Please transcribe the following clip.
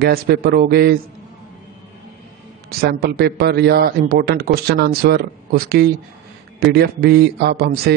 Gas paper हो गए, sample paper या important question answer, उसकी PDF भी आप हमसे।